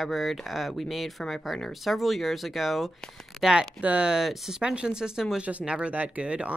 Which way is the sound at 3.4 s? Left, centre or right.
Centre.